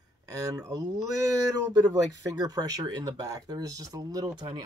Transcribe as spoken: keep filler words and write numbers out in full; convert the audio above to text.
And a little bit of like finger pressure in the back. There is just a little tiny.